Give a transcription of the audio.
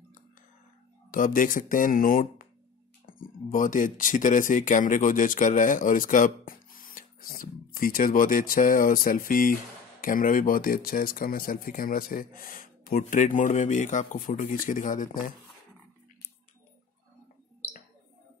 तो आप देख सकते हैं नोट बहुत ही अच्छी तरह से कैमरे को जज कर रहा है और इसका फीचर्स बहुत ही अच्छा है और सेल्फी कैमरा भी बहुत ही अच्छा है इसका। मैं सेल्फी कैमरा से पोर्ट्रेट मोड में भी एक आपको फ़ोटो खींच के दिखा देते हैं।